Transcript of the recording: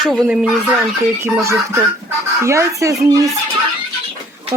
Що вони мені зранку, які, може, хто яйця зніс.